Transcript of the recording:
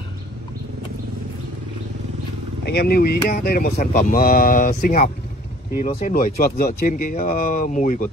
Anh em lưu ý nhá, đây là một sản phẩm sinh học thì nó sẽ đuổi chuột dựa trên cái mùi của.